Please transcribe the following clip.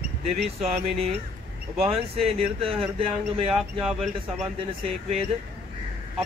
දෙවි ස්වාමිනී, ඔබ වහන්සේ නිරත හෘදයාංගම යාඥාවලට සවන් දෙන සේක් වේද?